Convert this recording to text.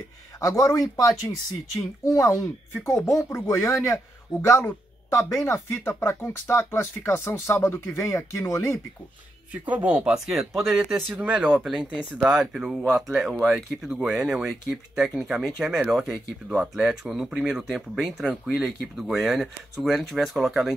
Agora o empate em si, Tim, 1-1, ficou bom para o Goiânia. O Galo tá bem na fita para conquistar a classificação sábado que vem aqui no Olímpico? Ficou bom, Pasquetto. Poderia ter sido melhor pela intensidade, a equipe do Goiânia é uma equipe que tecnicamente é melhor que a equipe do Atlético. No primeiro tempo, bem tranquila a equipe do Goiânia. Se o Goiânia tivesse colocado a